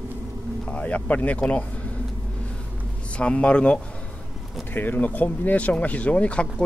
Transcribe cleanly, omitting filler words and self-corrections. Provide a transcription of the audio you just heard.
はい、やっぱりね、この30のテールのコンビネーションが非常にかっこ